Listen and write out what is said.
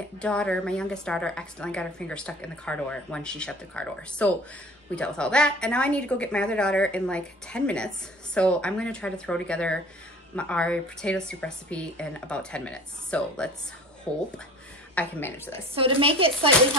Daughter, my youngest daughter, accidentally got her finger stuck in the car door when she shut the car door. So we dealt with all that. And now I need to go get my other daughter in like 10 minutes. So I'm going to try to throw together our potato soup recipe in about 10 minutes. So let's hope I can manage this. So to make it slightly